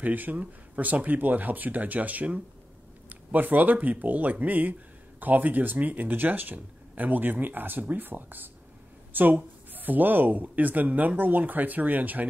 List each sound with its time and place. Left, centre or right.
0.0 s speech: right